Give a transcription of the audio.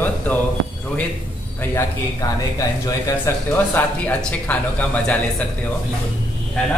तो रोहित भैया के गाने का एंजॉय कर सकते हो, साथ ही अच्छे खानों का मजा ले सकते हो। बिल्कुल। है ना।